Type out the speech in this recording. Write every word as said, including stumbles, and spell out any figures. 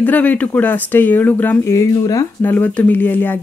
ಇದರ ವೆಯ್ಟು ಕೂಡ ಅಷ್ಟೇ ಏಳು ಗ್ರಾಮ್ ಏಳ್ನೂರ ನಲವತ್ತು ಮಿಲಿಯಲ್ಲಿ.